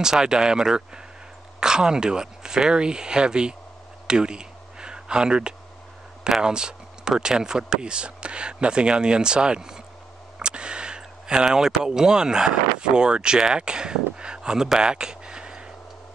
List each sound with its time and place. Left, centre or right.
0.0 s speech: centre
4.1 s a sound: centre
6.2 s speech: centre